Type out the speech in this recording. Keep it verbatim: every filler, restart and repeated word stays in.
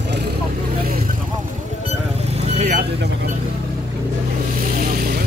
Patron benim, tamam mı? İyi hadi de bakalım. Ondan sonra.